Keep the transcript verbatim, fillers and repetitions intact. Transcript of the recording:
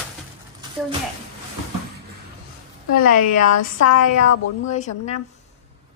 Siêu nhẹ. Đôi này uh, size bốn mươi chấm năm.